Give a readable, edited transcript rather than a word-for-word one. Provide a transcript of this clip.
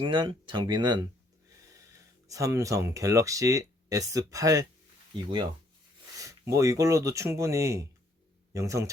찍는 장비는 삼성 갤럭시 S8 이고요. 뭐 이걸로도 충분히 영상.